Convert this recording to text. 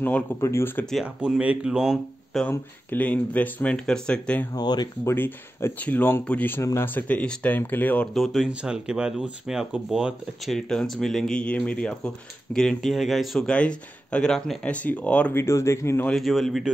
को प्रोड्यूस करती है, आप उनमें एक लॉन्ग टर्म के लिए इन्वेस्टमेंट कर सकते हैं और एक बड़ी अच्छी लॉन्ग पोजीशन बना सकते हैं इस टाइम के लिए, और 2-3 साल के बाद उसमें आपको बहुत अच्छे रिटर्न्स मिलेंगी, ये मेरी आपको गारंटी है guys. So guys, अगर आपने ऐसी और वीडियोस देखनी, नॉलेजेबल वीडियो।